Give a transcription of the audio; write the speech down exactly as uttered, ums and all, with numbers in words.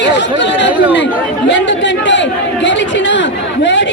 హక్కులు నాకున్నాయి. ఎందుకంటే గెలిచిన ఓడి.